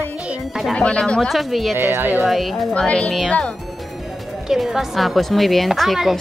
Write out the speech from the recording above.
Bueno, muchos billetes veo ahí, madre mía. ¿Qué pasa? Ah, pues muy bien, chicos.